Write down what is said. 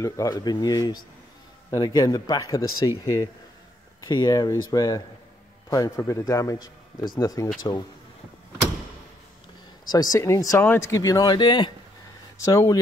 Look like they've been used. And again, the back of the seat here, key areas where prone for a bit of damage, there's nothing at all. So sitting inside, to give you an idea, so all